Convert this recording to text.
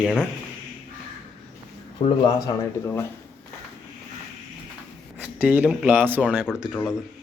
ആണ്. ഫുള്ള് ഗ്ലാസ്സാണ് ഇട്ടിട്ടുള്ളത്. സ്റ്റീലും ഗ്ലാസ്സുമാണ് കൊടുത്തിട്ടുള്ളത്.